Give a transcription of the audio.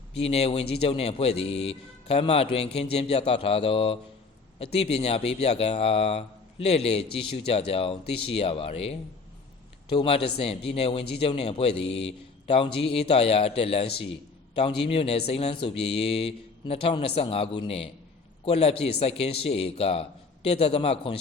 ပြည်နယ်ဝန်ကြီးချုပ်နှင့်အဖွဲ့သည်ခန်းမတွင်ခင်းကျင်းပြသထားသောအသိပညာပေးပြခန်းအားလှည့်လည်ကြည့်ရှုကြကြောင်းသိရှိရပါသည်။ထိုမှတဆင့်ပြည်နယ်ဝန်ကြီးချုပ်နှင့်အဖွဲ့သည်တောင်ကြီးအေးသာယာအတက်လမ်းရှိတောင်ကြီးမြို့နယ်စိမ်းလန်းစိုပြေရေး2025ခုနှစ်ကွက်လပ်ဖြင့်စိုက်ခင်း8ဧက1.7။